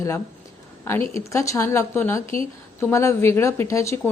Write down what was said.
आणि इतका छान लागतो ना की तुम्हाला वेगळं पिठाची.